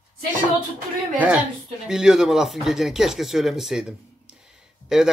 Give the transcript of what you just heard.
Seni de oturtturuyorum vereceğim üstüne. Biliyordum o lafın geleceğini. Keşke söylemeseydim. Evet.